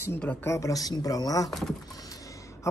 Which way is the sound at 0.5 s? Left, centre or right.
Left.